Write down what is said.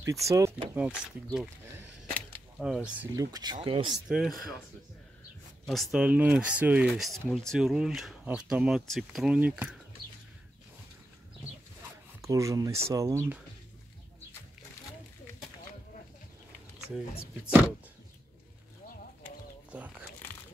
500, 15 год. А, люк չկա ստեղ։ Остальное все есть. Мультируль, автомат Типтроник, кожаный салон. 9500. Так.